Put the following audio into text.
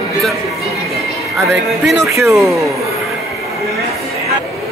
Avec Pinocchio.